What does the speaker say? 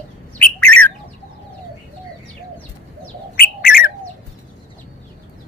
(no speech)